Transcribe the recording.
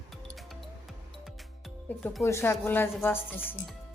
একটু পুঁই শাকগুলো আজ বাছতেছি।